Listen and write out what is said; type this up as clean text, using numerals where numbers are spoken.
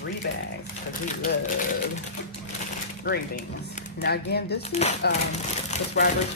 3 bags because we love green beans. Now again, this is subscribers.